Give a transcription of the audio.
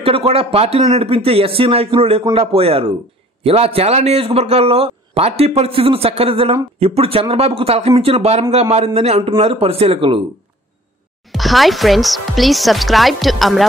ఇక్కడ కూడా పార్టీని నడిపించే ఎస్సీ నాయకులు లేకుండా పోయారు. ఇలా చాలా నియోజకవర్గాల్లో పార్టీ పరిస్థితిని చక్కదిద్దడం ఇప్పుడు చంద్రబాబుకు తలకమించిన భారంగా మారిందని అంటున్నారు పరిశీలకులు. Hi friends, please subscribe to Amravati.